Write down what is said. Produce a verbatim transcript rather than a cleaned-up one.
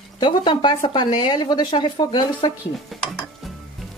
Então, eu vou tampar essa panela e vou deixar refogando isso aqui.